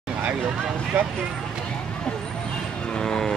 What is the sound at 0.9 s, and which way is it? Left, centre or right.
Speech, right.